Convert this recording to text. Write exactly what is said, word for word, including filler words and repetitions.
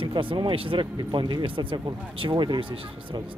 În casă, nu mai ieșiți dracu, că e pandemie, stați acolo. Ce vă mai trebuie să ieșiți pe stradă?